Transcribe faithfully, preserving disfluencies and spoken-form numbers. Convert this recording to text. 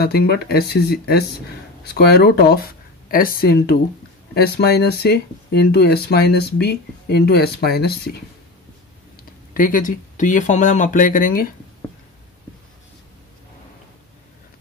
Nothing but S is S square root of S into S minus A into S minus B into S minus C. ठीक है जी, तो ये formula हम apply करेंगे।